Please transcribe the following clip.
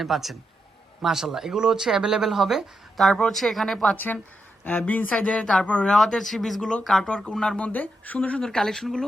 পাচ্ছেন মাশাআল্লাহ, এগুলো হচ্ছে অ্যাভেলেবেল হবে। তারপর হচ্ছে এখানে পাচ্ছেন বিন সাইজের, তারপর রেওয়াতের থ্রি পিসগুলো কাটওয়ার্ক ওনার মধ্যে সুন্দর সুন্দর কালেকশনগুলো।